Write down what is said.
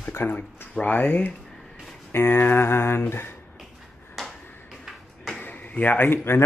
Like kind of like dry. And yeah, I